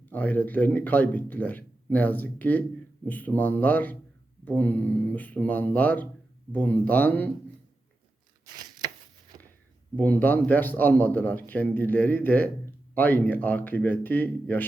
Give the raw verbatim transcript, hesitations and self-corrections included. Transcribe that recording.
Ahiretlerini kaybettiler. Ne yazık ki Müslümanlar bun, Müslümanlar bundan bundan ders almadılar. Kendileri de aynı akıbeti yaşadılar.